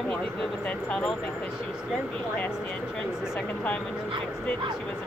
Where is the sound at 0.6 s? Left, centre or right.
Centre.